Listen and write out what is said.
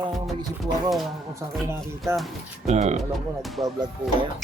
Nag-isip po ako kung saan kayo nakita. Alam ko, nagbablog po kayo.